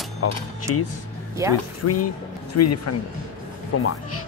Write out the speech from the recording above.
of cheese with three different fromage.